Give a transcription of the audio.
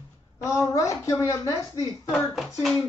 All right, coming up next, the 13.